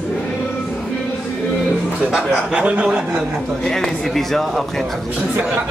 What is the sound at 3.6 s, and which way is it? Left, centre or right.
A man's voice, centre.